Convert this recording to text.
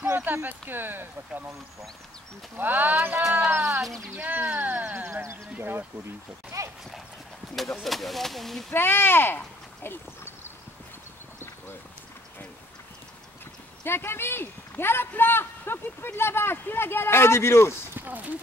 Parce que... Je préfère dans l'autre sens. Voilà, c'est bien. Derrière Colline. Il adore ça, derrière. Super. Elle. Ouais. Tiens Camille, galope là. T'occupe plus de la vache, tu la galopes. Eh, débilos.